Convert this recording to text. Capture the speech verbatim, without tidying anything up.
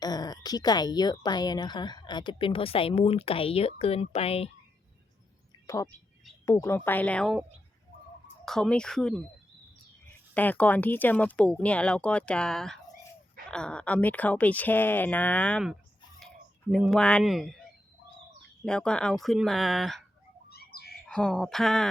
ขี้ไก่เยอะไปนะคะ อาจจะเป็นเพราะใส่มูลไก่เยอะเกินไป พอปลูกลงไปแล้วเขาไม่ขึ้น แต่ก่อนที่จะมาปลูกเนี่ยเราก็จะเอาเม็ดเขาไปแช่น้ำหนึ่งวัน แล้วก็เอาขึ้นมาห่อผ้า